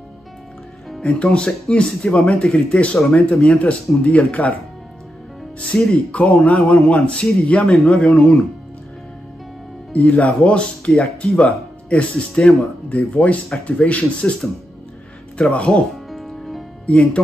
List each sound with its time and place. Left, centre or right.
1.0 s speech: left
5.7 s speech: left
9.9 s speech: left
15.7 s music: centre
16.8 s speech: left